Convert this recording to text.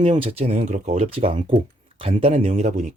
내용 자체는 그렇게 어렵지가 않고 간단한 내용이다 보니까.